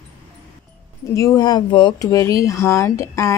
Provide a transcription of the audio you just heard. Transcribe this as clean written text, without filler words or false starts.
You have worked very hard.